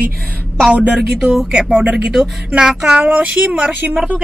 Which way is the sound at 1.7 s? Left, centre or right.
Centre.